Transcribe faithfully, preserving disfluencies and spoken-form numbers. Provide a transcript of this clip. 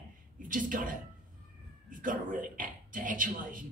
You've just got to, you've got to really act, to actualize your